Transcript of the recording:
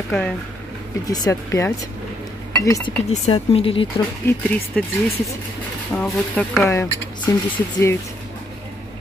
Такая 55, 250 миллилитров и 310, вот такая 79.